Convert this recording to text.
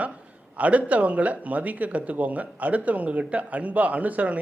அடுத்தவங்களை மதிக்க கற்றுக்கோங்க. அடுத்தவங்க கிட்ட அன்பாக அனுசரணை.